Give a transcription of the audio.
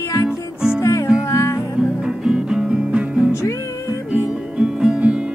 I can stay a while. I'm dreaming.